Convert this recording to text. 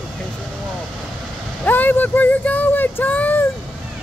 Hey, look where you're going! Turn!